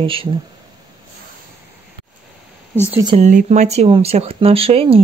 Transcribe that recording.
Действительно, лейтмотивом всех отношений.